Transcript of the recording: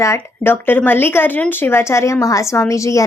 Doctor Mallikarjun Shivacharya Mahaswamiji.